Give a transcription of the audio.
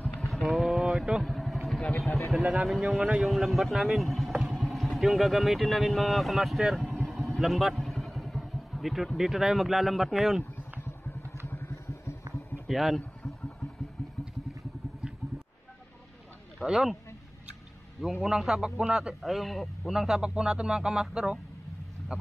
So ito, dala namin yung ano, yung lambat namin. Ito yung gagamitin namin mga kamaster, lambat. Dito tayo maglalambat ngayon. Yan. So ayun. Yung unang sabak po natin, ay yung unang sabak po natin mga kamaster, oh.